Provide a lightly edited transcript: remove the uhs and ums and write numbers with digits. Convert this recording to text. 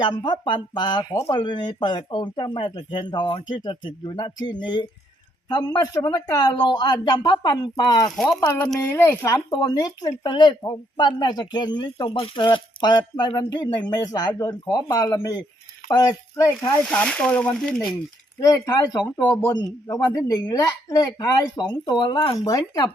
ยำพระปันตาขอบารมีเปิดองค์เจ้าแม่ตะเคียนทองที่สถิตอยู่ณที่นี้ ธรรมสมณกาโลอายัมพระปันตาขอบารมีเลขสามตัวนี้ซึ่งเป็นเลขของบ้านแม่ตะเคียนนี้จงบังเกิดเปิดในวันที่1 เมษายนขอบารมี เปิดเลขท้ายสามตัวรางวัลที่หนึ่งเลขท้ายสองตัวบนรางวัลที่หนึ่งและเลขท้ายสองตัวล่างเหมือนกับ